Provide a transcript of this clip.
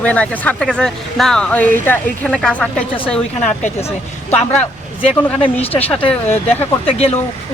না। স্যার থেকে যে না, এইটা এইখানে কাজ আটকাইতেছে, ওইখানে আটকাইতেছে। তো আমরা যে কোনোখানে মিনিস্টার সাথে দেখা করতে গেলেও।